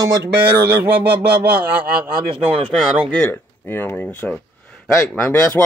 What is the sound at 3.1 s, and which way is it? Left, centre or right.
Speech, left.